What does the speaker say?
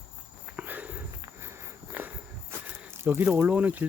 여기로 올라오는 길.